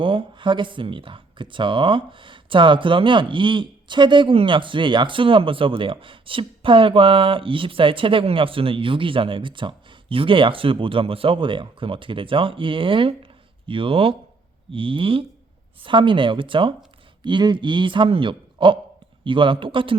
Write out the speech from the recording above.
하겠습니다. 그쵸? 자, 그러면 이 최대 공약수의 약수를 한번 써보세요. 18과 24의 최대 공약수는 6이잖아요. 그쵸? 6의 약수를 모두 한번 써보래요. 그럼 어떻게 되죠? 1, 6, 2, 3이네요. 그쵸? 1, 2, 3, 6. 이거랑 똑같은